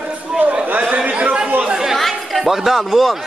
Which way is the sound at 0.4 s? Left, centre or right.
Right.